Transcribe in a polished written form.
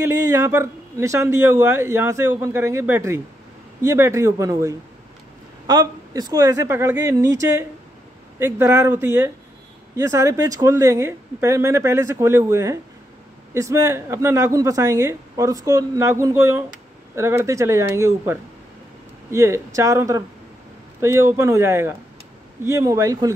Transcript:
के लिए यहाँ पर निशान दिया हुआ है, यहाँ से ओपन करेंगे बैटरी, ये बैटरी ओपन हो गई। अब इसको ऐसे पकड़ के नीचे एक दरार होती है, ये सारे पेज खोल देंगे, मैंने पहले से खोले हुए हैं। इसमें अपना नाखून फंसाएंगे और उसको नाखून को यूँ रगड़ते चले जाएंगे ऊपर, ये चारों तरफ, तो ये ओपन हो जाएगा। ये मोबाइल खुल।